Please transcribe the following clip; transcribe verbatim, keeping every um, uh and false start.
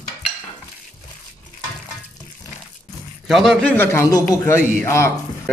调到这个程度不可以啊。